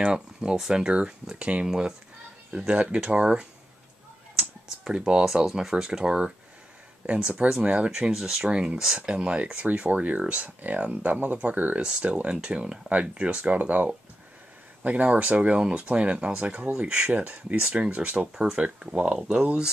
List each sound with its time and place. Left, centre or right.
0.0 s speech: centre
2.7 s speech: right
4.4 s computer keyboard: centre
5.2 s speech: centre; by 7.9 s right
7.9 s speech: centre
8.5 s speech: centre
11.8 s speech: right
18.3 s speech: centre